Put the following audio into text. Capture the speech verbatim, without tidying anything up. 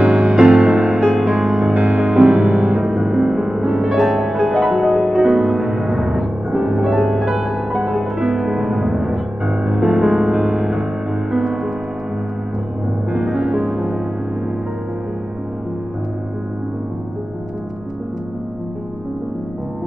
(no speech)